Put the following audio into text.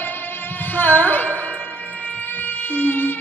हाँ।